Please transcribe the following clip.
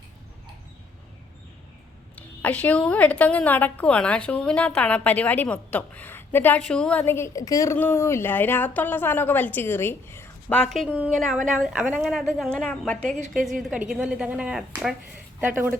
ആ ഷൂ എടുത്തങ്ങ് നടക്കുവാണ്. ആ ഷൂവിനകത്താണ് ആ പരിപാടി മൊത്തം. എന്നിട്ട് ആ ഷൂ ആണെങ്കിൽ കീറുന്നതുമില്ല, അതിനകത്തുള്ള സാധനമൊക്കെ വലിച്ചു കീറി. ബാക്കി ഇങ്ങനെ അവനങ്ങനെ അത് അങ്ങനെ മറ്റേ ചെയ്ത് കടിക്കുന്ന പോലെ ഇതങ്ങനെ അത്ര ഇതായിട്ടും കൊണ്ട്.